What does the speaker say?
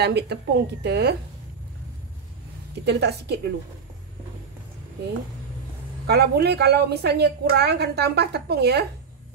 Ambil tepung kita. Kita letak sikit dulu. Okey. Kalau boleh, kalau misalnya kurang, kena tambah tepung ya.